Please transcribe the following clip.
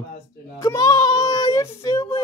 Come on, you're super.